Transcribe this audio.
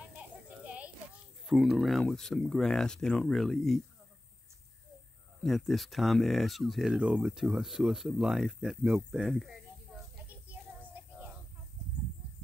Fooling around with some grass they don't really eat. At this time there, she's headed over to her source of life, that milk bag.